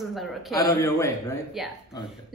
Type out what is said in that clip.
Are okay. Out of your way, right? Yeah. Okay.